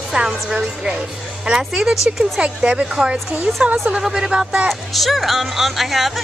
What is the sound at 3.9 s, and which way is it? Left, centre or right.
Speech, centre.